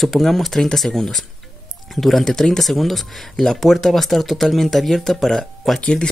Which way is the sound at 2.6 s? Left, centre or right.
Centre.